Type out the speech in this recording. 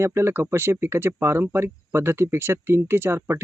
आपल्याला कपाशी या पिकाचे पारंपरिक पद्धतीपेक्षा 3 ते 4 पटीने.